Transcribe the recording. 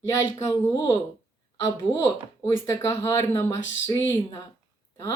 Лялька Лол або ось така гарна машина.